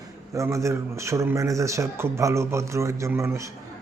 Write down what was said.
আমাদের showroom manager সাহেব খুব ভালো, ভদ্র একজন মানুষ।